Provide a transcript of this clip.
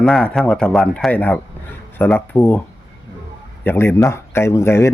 ณาทางรัฐบาลไทยนะครับ สำหรับผู้อยากเล่นเนาะ ไกลมื้อไกลเว็น